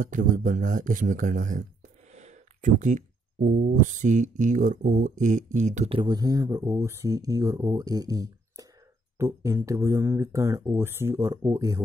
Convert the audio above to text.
त्रिभुज बन रहा है इसमें करना है। क्योंकि OCE और OAE दो त्रिभुज हैं यहाँ पर, OCE और OAE, तो इन त्रिभुजों में भी कर्ण OC और OA।